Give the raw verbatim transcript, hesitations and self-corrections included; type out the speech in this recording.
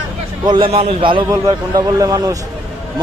করলে মানুষ ভালো বলবে আর কোনটা বললে মানুষ।